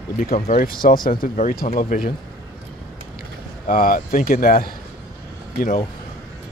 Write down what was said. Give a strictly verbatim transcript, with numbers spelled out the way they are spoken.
They become very self-centered, very tunnel vision, uh, thinking that, you know,